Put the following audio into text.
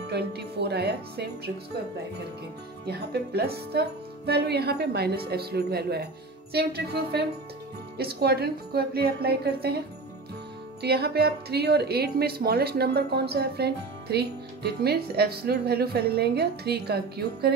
24 आया same tricks को apply करके। यहाँ पे प्लस था वैल्यू, यहाँ पे minus absolute value आया। सेम ट्रिक्स को फ्रेंड इस क्वाड्रेंट को अप्लाई करते हैं। तो यहाँ पे आप 3 और 8 में स्मॉलेस्ट नंबर कौन सा है friend? 3। It means absolute value पहले लेंगे, 3 का क्यूब करेंगे।